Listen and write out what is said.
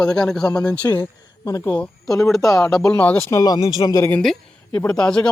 పథకానికి సంబంధించి మనకు తొలి విడత డబ్బులను ఆగస్టు నెలలో అందించడం జరిగింది. ఇప్పుడు తాజాగా.